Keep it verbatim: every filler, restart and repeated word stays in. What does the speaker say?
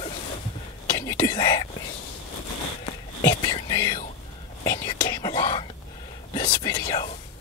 Can you do that? If you're new and you came along this video,